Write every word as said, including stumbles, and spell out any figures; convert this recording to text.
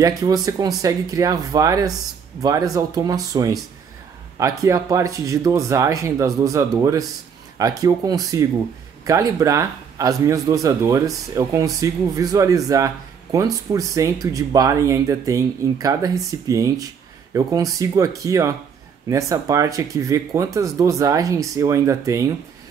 E aqui você consegue criar várias, várias automações. Aqui é a parte de dosagem das dosadoras. Aqui eu consigo calibrar as minhas dosadoras, eu consigo visualizar quantos por cento de Balling ainda tem em cada recipiente. Eu consigo aqui, ó, nessa parte aqui, ver quantas dosagens eu ainda tenho.